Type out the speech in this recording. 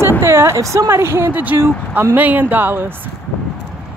Sit there, if somebody handed you $1 million.